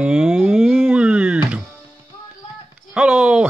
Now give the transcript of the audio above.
Hello.